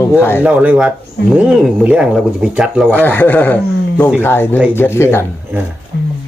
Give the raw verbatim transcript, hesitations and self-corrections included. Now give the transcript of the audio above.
โอ้ยเล่าเลยว่ามึงมือเลี้ยงเรากูจะไปจัดแล้ววะ ลงท้ายหนึ่งเจ็ดคือกัน อ่า